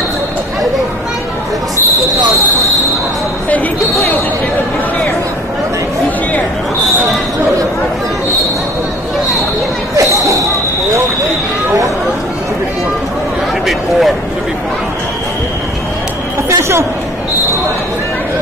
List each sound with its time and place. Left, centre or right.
9.9 s a sound: right
13.7 s vehicle: centre
16.4 s chatter: right